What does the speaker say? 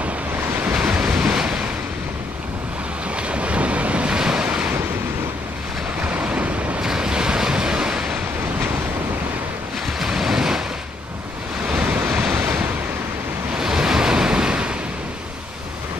(no speech)